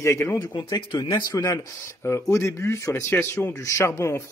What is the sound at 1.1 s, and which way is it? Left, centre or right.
Speech, left.